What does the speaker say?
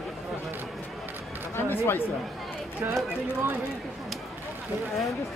And this way, sir. Sir, do you right here? And this.